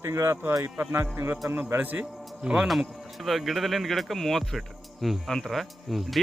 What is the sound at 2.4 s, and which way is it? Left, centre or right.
Speech, right.